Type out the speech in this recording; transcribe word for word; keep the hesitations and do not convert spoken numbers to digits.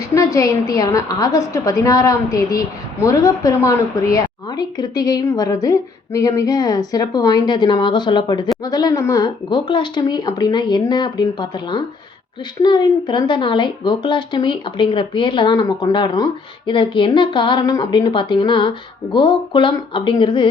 Krishna ஜெயந்தியான August பதினாறாம் தேதி முருகப்பெருமானுக்குரிய ஆடி கிருத்திகையும் வர்றது மிக மிக சிறப்பு வாய்ந்த தினமாக சொல்லப்படுது. முதல்ல நம்ம கோகுலாஷ்டமி அப்படின்னா என்ன அப்படின்னு பார்த்துடலாம். கிருஷ்ணரின் பிறந்த நாளை கோகுலாஷ்டமி அப்படிங்கிற பேரில் தான் நம்ம கொண்டாடுறோம். இதற்கு என்ன காரணம் அப்படின்னு பார்த்தீங்கன்னா, கோகுலம் அப்படிங்கிறது.